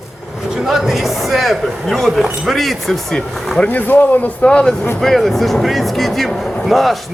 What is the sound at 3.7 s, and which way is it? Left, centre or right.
Speech, left.